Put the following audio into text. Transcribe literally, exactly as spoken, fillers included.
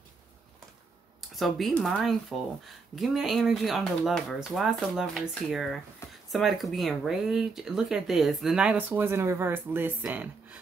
So be mindful. Give me an energy on the Lovers. Why is the Lovers here? Somebody could be enraged. Look at this. The Knight of Swords in the reverse. Listen.